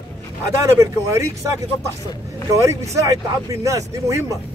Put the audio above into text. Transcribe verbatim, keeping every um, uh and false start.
عدالة بالكواريك ساكت ما بتحصل، كواريك بتساعد تعبي الناس، دي مهمة.